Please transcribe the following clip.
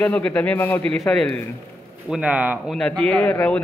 Que también van a utilizar una tierra, una